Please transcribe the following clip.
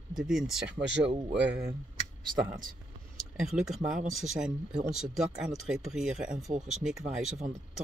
De wind zeg maar zo staat. En gelukkig maar, want ze zijn bij ons het dak aan het repareren. En volgens Nick Wijzer van de